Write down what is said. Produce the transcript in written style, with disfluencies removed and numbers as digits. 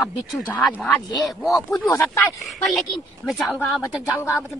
बिच्छू, जहाज वहाज, ये वो कुछ भी हो सकता है, पर लेकिन मैं जाऊंगा, मतलब जाऊंगा, मतलब।